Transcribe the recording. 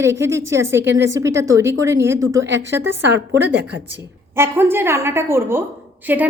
রেখে দিচ্ছি আর সেকেন্ড রেসিপিটা তৈরি করে নিয়ে দুটো একসাথে সার্ভ করে দেখাচ্ছি। এখন যে রান্নাটা করব সেটা।